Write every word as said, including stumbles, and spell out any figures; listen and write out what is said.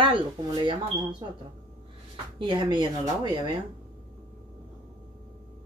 Como le llamamos nosotros. Y ya se me llenó la olla, vean.